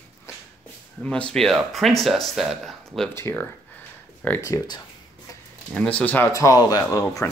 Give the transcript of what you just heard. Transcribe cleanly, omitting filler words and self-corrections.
It must be a princess that lived here. Very cute. And this is how tall that little princess.